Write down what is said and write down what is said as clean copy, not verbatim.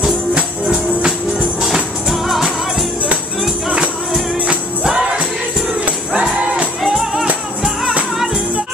God is a good God. Worthy to be praised. Oh, God is a